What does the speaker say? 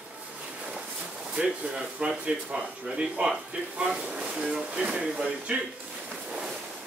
Okay, so you're going to front kick punch. Ready? One, kick punch. Make sure you don't kick anybody. Two.